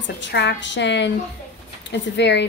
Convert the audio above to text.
subtraction. It's very,